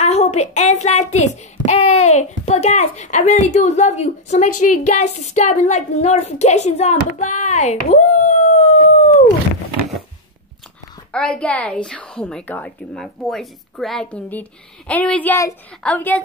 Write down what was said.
I hope it ends like this. Hey, but guys, I really do love you. So make sure you guys subscribe and like the notifications on. Bye-bye. Woo! Alright, guys. Oh my god, dude, my voice is cracking, dude. Anyways, guys, I hope you guys